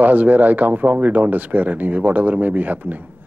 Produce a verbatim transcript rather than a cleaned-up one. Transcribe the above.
Because where I come from, we don't despair anyway, whatever may be happening.